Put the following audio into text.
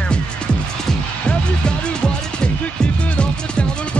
Have you got what it takes to keep it off the town?